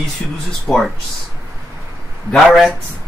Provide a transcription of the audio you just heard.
Dos esportes. Gareth.